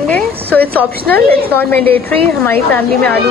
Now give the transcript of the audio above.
So it's optional, it's not mandatory. हमारी family में आलू।